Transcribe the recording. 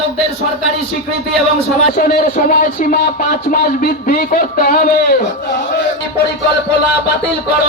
সরকারি স্বীকৃতি এবং সমাসনের সময়সীমা 5 মাস বৃদ্ধি করতে হবে। পরিকল্পনা বাতিল করো।